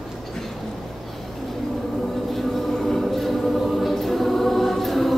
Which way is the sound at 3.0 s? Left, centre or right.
Centre.